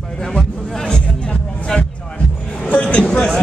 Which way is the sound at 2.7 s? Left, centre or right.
Left.